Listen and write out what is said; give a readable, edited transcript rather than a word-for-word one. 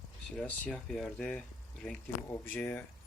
Mesela siyah bir yerde renkli bir objeye.